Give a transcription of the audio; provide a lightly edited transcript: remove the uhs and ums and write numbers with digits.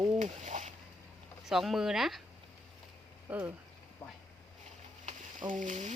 สองมือนะ เออ ไป โอ้